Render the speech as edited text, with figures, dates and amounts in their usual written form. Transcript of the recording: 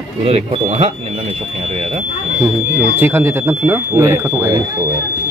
Uno record ong·aha inemna mesokenga aro iara. Je candidate-na puna, uno record ong·a. Oe.